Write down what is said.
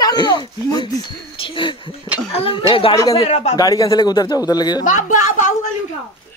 ए गाड़ी कैंसिल, गाड़ी कैंसिल, उधर जाओ, उधर लगे। बाबा बाहुबली उठाओ।